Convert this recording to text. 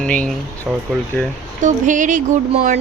Morning সকলকে। তো very good morning.